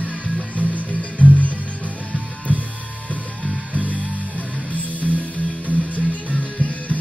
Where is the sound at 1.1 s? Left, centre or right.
Left.